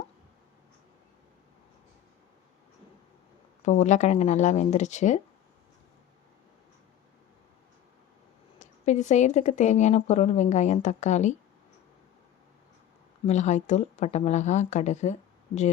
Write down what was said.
இப்போ உருளைக்கிழங்கு நல்லா வெந்துருச்சு. இப்போ இது செய்கிறதுக்கு தேவையான பொருள் வெங்காயம், தக்காளி, மிளகாய்த்தூள், பட்டை மிளகாய், கடுகு,